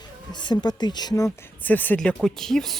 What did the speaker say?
Симпатично. Це все для котів.